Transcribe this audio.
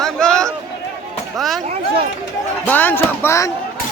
বাং বাং সব বাং।